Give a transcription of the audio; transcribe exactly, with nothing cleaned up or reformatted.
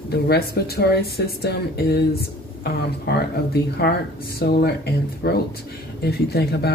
The respiratory system is um, part of the heart, solar, and throat. If you think about